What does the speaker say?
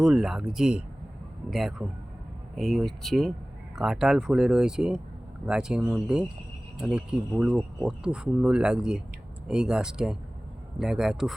লাগছে দেখো। এই হচ্ছে কাঁঠাল ফুলে রয়েছে গাছের মধ্যে, মানে কি বলবো কত সুন্দর লাগছে এই গাছটায়। দেখো এত।